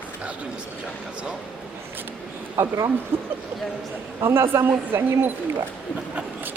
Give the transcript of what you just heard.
A tu niespodzianka, co? Ogromna. Ona za nie mówiła.